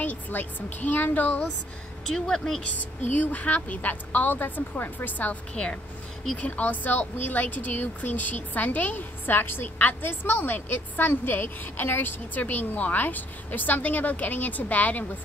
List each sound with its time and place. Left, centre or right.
0.0 s speech: left
2.0 s speech: centre
3.2 s speech: left
5.5 s speech: left